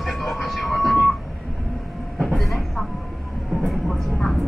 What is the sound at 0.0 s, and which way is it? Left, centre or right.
Vehicle, centre.